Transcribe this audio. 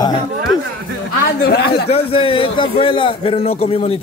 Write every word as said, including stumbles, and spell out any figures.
Ah, entonces esta fue la... Pero no comimos ni